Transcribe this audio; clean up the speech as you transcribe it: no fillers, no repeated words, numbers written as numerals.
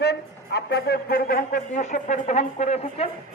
আপনাদের পরিবহন করে নিজস্ব পরিবহন করে এসেছেন।